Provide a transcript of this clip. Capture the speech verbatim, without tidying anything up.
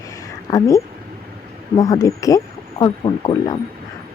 আমি মহাদেবকে অর্পণ করলাম।